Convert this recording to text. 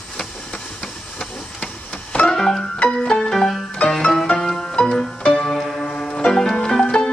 (no speech)